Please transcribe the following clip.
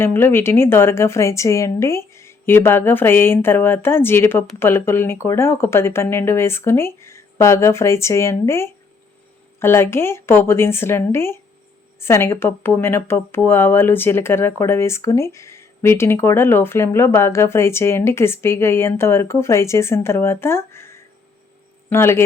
ఫ్లేమ్లో వీటిని దోరగా ఫ్రై చేయండి. ఇవి బాగా ఫ్రై అయిన తర్వాత జీడిపప్పు పలుకుల్ని కూడా ఒక 10-12 వేసుకుని బాగా ఫ్రై చేయండి. అలాగే పోపు దినుసులండి, శనగపప్పు, మినపప్పు, ఆవాలు, జీలకర్ర కూడా వేసుకుని వీటిని కూడా లో ఫ్లేమ్లో బాగా ఫ్రై చేయండి. క్రిస్పీగా అయ్యేంత వరకు ఫ్రై చేసిన తర్వాత 4-5